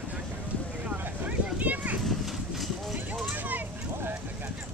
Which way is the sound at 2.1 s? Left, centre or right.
Centre.